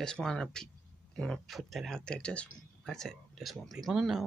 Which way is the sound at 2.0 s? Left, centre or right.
Centre.